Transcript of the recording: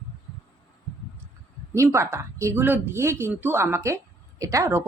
নিম পাতা, এগুলো দিয়ে কিন্তু আমাকে এটা রোপণ।